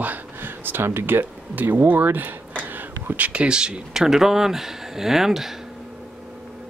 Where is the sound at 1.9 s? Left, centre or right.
Right.